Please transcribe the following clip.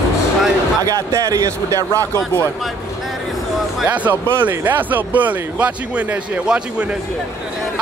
I got Thaddeus with that Rocco boy. That's a bully. That's a bully. Watch he win that shit. Watch he win that shit.